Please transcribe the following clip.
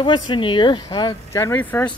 Western New Year, January 1st.